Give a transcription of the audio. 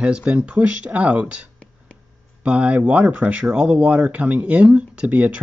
Has been pushed out by water pressure, all the water coming in to be